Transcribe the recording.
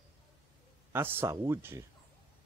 A saúde.